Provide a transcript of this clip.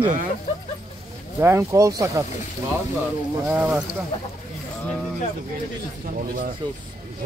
Benim kol sakat. Vallahi. He baksana. Geçmiş olsun.